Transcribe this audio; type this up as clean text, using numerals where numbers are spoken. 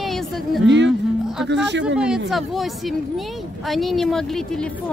Нет. Так а зачем он Оказывается, 8 дней они не могли телефон.